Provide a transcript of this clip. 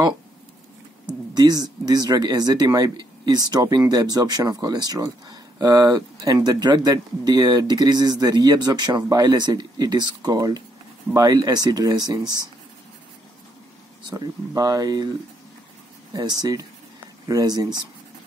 Now this drug ezetimibe is stopping the absorption of cholesterol, and the drug that decreases the reabsorption of bile acid, it is called bile acid resins. Sorry, bile acid resins.